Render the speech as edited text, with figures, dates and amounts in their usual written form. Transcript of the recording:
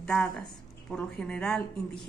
Por lo general indigentes.